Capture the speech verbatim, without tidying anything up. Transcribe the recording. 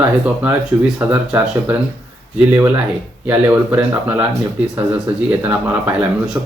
आहे तो आपल्याला चोवीस हजार चारशेपर्यंत जी लेवल आहे, या लेवलपर्यंत आपल्याला निफ्टी सहजासहजी येताना आपल्याला पाहायला मिळू शकतो.